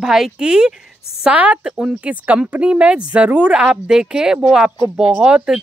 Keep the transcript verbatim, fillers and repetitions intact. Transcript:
भाई की साथ उनकी कंपनी में ज़रूर आप देखें, वो आपको बहुत।